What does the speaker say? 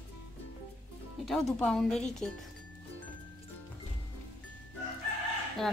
এটাও 2 পাউন্ডেরই কেক।